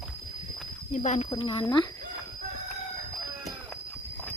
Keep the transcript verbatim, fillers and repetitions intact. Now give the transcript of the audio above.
นี่บ้านคนงานนะ